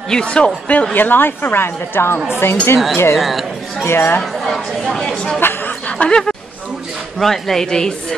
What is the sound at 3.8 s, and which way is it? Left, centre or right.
Speech, left.